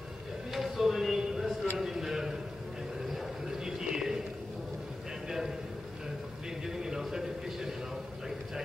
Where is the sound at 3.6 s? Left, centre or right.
Centre.